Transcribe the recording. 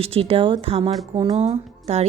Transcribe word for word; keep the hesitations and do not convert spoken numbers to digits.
বৃষ্টিটাও থামার কোনো তার।